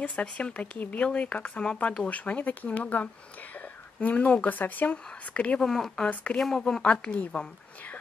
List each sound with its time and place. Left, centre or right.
0.1 s speech: left
5.6 s a woman's voice: centre
6.9 s speech: left